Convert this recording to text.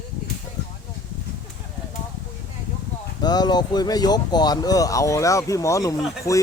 เออรอคุยแม่ยกก่อน เออเอาแล้วพี่หมอหนุ่มคุย